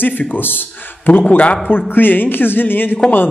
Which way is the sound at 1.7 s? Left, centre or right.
Left.